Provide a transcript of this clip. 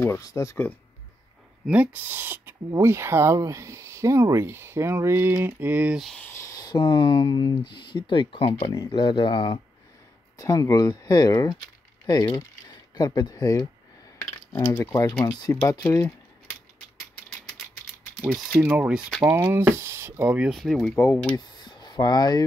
Works, that's good. Next we have Henry. Henry is Hitoy company, like tangled hair, carpet hair, and requires one C battery. We see no response. Obviously, we go with 5.